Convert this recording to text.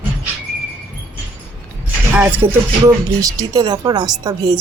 আজকে তো পুরো বৃষ্টিতে দেখো রাস্তা ভেজা।